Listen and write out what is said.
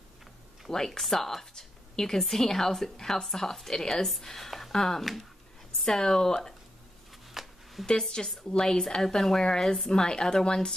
like soft. You can see how soft it is. So this just lays open, whereas my other ones